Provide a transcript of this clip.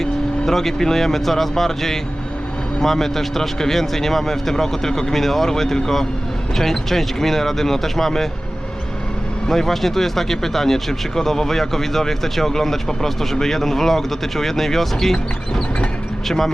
Drogi pilnujemy coraz bardziej. Mamy też troszkę więcej, nie mamy w tym roku tylko gminy Orły, tylko część gminy Radymno też mamy. No i właśnie tu jest takie pytanie, czy przykładowo wy jako widzowie chcecie oglądać po prostu, żeby jeden vlog dotyczył jednej wioski, czy mamy